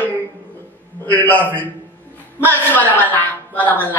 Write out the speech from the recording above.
E lave. Mwen si wala wala, wala wala.